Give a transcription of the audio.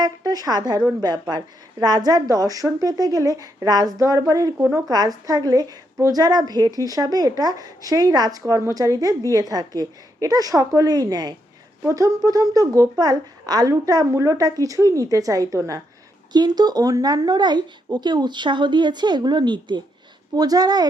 একটা সাধারণ ব্যাপার। রাজার দর্শন পেতে গেলে রাজদরবারের কোনো কাজ থাকলে প্রজারা ভেট হিসাবে এটা সেই রাজকর্মচারীদের দিয়ে থাকে, এটা সকলেই নেয়। প্রথম প্রথম তো গোপাল আলুটা মূলোটা কিছুই নিতে চাইতো না, কিন্তু অন্যান্যরাই ওকে উৎসাহ দিয়েছে এগুলো নিতে। প্রজারা।